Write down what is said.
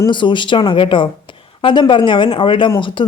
ഒന്ന് സൂക്ഷിച്ചോണം കേട്ടോ. അതും പറഞ്ഞ് അവൻ അവളുടെ മുഖത്ത്.